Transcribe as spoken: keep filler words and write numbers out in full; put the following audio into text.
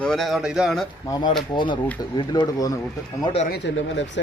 അതുപോലെ അതുകൊണ്ട് ഇതാണ് മാമാടെ പോകുന്ന റൂട്ട്, വീട്ടിലോട്ട് പോകുന്ന റൂട്ട്. അങ്ങോട്ട് ഇറങ്ങി ചെല്ലുമ്പോൾ ലെഫ്റ്റ്.